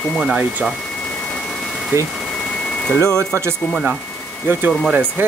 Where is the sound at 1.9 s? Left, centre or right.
Right.